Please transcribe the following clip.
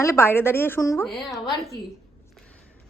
তাহলে বাইরে দাঁড়িয়ে শুনবো। হ্যাঁ, আবার কি।